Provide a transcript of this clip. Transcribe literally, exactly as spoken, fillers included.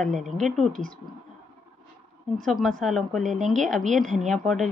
ले लेंगे two teaspoon. इन सब मसालों को ले लेंगे। अब ये धनिया पाउडर।